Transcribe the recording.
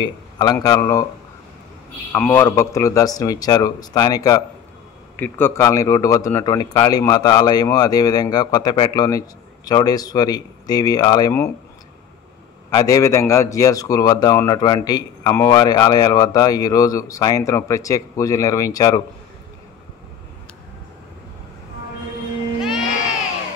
అలంకారంలో అమ్మవారు భక్తులకు దర్శనమిచ్చారు. స్థానిక టిడ్కో కాలనీ రోడ్డు వద్ద ఉన్నటువంటి కాళీమాత ఆలయము, అదేవిధంగా కొత్తపేటలోని చౌడేశ్వరి దేవి ఆలయము, అదేవిధంగా జిఆర్ స్కూల్ వద్ద ఉన్నటువంటి అమ్మవారి ఆలయాల వద్ద ఈరోజు సాయంత్రం ప్రత్యేక పూజలు నిర్వహించారు.